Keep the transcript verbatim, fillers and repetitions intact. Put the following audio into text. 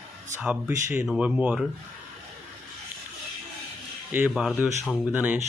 ছাব্বিশে নভেম্বর এ ভারতীয় সংবিধানে।